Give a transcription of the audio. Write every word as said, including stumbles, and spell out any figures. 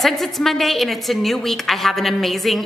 Since it's Monday and it's a new week, I have an amazing